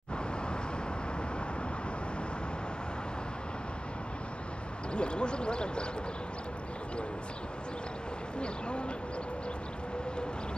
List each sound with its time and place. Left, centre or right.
4.9 s speech: left
8.4 s speech: left